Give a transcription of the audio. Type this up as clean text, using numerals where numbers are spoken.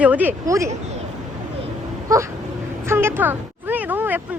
어디? 어디? 어, 삼계탕. 분위기 너무 예쁜데.